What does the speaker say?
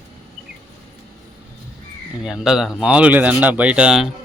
ఎండ మామూలు లేదు ఎండ బయట.